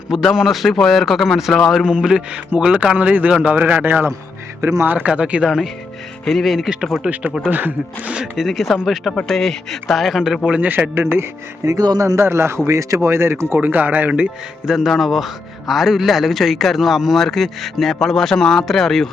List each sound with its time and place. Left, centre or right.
0.1 s a man's voice: centre; by 4.0 s right
4.6 s speech: right
4.9 s speech: right
6.2 s a man's voice: centre
7.1 s speech: right
7.5 s speech: right
8.4 s a man's voice: centre
9.2 s a man's voice: centre
10.6 s speech: right
10.9 s speech: right
11.6 s speech: right
13.6 s speech: right
14.7 s a man's voice: centre